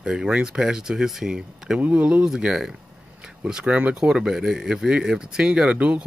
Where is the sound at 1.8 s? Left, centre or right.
Right.